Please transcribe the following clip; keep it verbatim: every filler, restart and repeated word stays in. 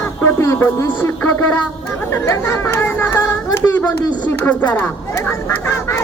প্রতিবন্ধী শিক্ষকেরা, প্রতিবন্ধী শিক্ষক যারা।